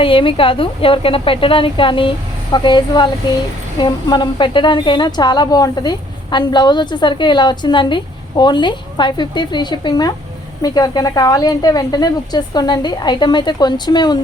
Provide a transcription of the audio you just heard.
ఏమీ కాదు. ఎవరికైనా పెట్టడానికి కానీ, ఒక ఏజ్ వాళ్ళకి మనం పెట్టడానికైనా చాలా బాగుంటుంది. అండ్ బ్లౌజ్ వచ్చేసరికి ఇలా వచ్చిందండి. Only 550, free shipping ma'am. మీకు ఎవరికైనా కావాలి అంటే వెంటనే బుక్ చేసుకోండి. ఐటమ్ అయితే కొంచెమే ఉంది.